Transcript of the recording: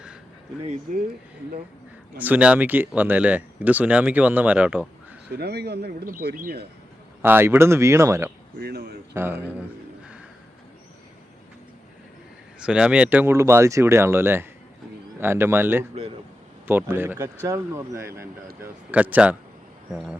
പിന്നെ ഇത് എല്ലാം സുനാമിക്ക് വന്നല്ലേ? ഇത് സുനാമിക്ക് വന്ന മരം കേട്ടോ. സുനാമിക്ക് വന്നാൽ ഇവിടുന്ന് പൊരിഞ്ഞ. ആ, ഇവിടുന്ന് വീണ മരം. വീണ മരം. സുനാമി ഏറ്റവും കൂടുതൽ ബാധിച്ച് ഇവിടെയാണല്ലോ അല്ലേ, ആൻഡമാനിലെ പോർട്ട് ബ്ലെയർ. കച്ചാൽ എന്ന് പറഞ്ഞ ഐലൻഡ്. കച്ചാർ. ആ.